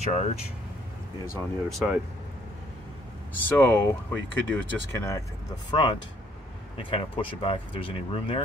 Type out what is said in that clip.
Charge is on the other side. So what you could do is disconnect the front and kind of push it back if there's any room there.